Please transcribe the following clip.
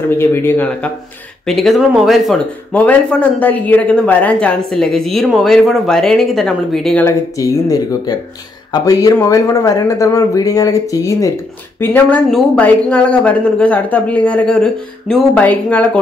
ശ്രമിക്കുക വീഡിയോ കാണാം. പിന്നെ നമ്മൾ മൊബൈൽ ഫോൺ എന്തായാലും ഈ ഇടയ്ക്കൊന്നും വരാൻ ചാൻസ് ഇല്ല ഗൈസ്. ഈ ഒരു മൊബൈൽ ഫോൺ വരണമെങ്കിൽ തന്നെ നമ്മൾ വീഡിയോകളൊക്കെ ചെയ്യുന്നതായിരിക്കും. ഓക്കെ, അപ്പോൾ ഈ ഒരു മൊബൈൽ ഫോൺ വരണമെങ്കിൽ നമ്മൾ വീഡിയോകളൊക്കെ ചെയ്യുന്നതായിരിക്കും. പിന്നെ നമ്മളെ ന്യൂ ബൈക്കുകളൊക്കെ വരുന്നുണ്ട് ഗൈസ്. അടുത്ത അപ്ലിങ്ങാലൊക്കെ ഒരു ന്യൂ ബൈക്കുകളൊക്കെ.